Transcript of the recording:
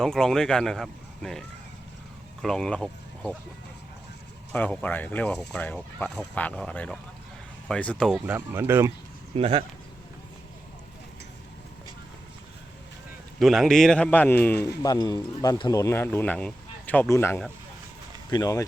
สองกล่องด้วยกันนะครับนี่ กล่องละหกหก เขาเรียกหกอะไรเขาเรียกว่าหกอะไรหกปากหกปากอะไรดอก ไฟสโตบนะครับ เหมือนเดิมนะฮะ ดูหนังดีนะครับ บ้านถนนนะดูหนังชอบดูหนังครับ พี่น้องก็